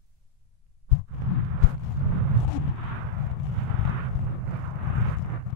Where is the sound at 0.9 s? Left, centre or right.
Left.